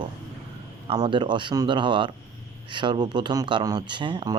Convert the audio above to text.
আমাদের অসুন্দর হওয়ার সর্বপ্রথম কারণ হচ্ছে আমরা।